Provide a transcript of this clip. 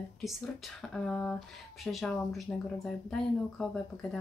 research, przejrzałam różnego rodzaju badania naukowe, pogadałam.